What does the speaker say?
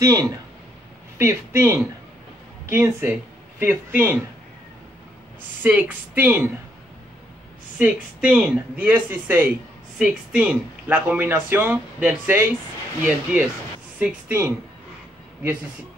15, 15, 15, 15. 16, 16, 16, 16. La combinación del 6 y el 10. 16,